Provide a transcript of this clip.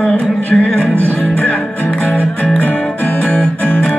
Kind. Ja.